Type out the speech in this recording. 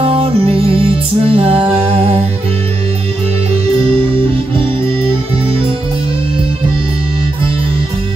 On me tonight.